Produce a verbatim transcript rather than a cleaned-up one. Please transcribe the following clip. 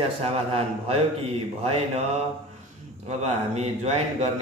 समाधान भयो कि भएन? अब हामी जोइन गर्ने।